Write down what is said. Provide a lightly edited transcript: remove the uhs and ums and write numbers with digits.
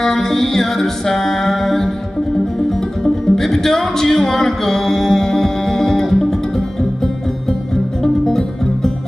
On the other side. Baby, don't you wanna go?